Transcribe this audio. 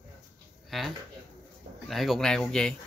Hả? Lại cục này cục gì?